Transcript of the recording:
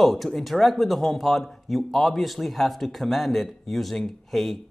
So to interact with the HomePod, you obviously have to command it using Hey